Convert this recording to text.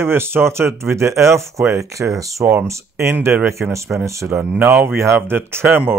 We started with the earthquake swarms in the Reykjanes Peninsula. Now we have the tremor.